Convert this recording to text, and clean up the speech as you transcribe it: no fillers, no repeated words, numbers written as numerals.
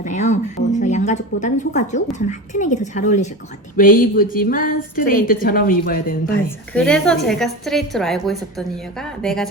그래서 양가죽보다는 소가죽. 저는 하트넥이 더 잘 어울리실 것 같아요. 웨이브지만 스트레이트처럼 입어야 되는 타입. 그래서 제가 스트레이트로 알고 있었던 이유가 내가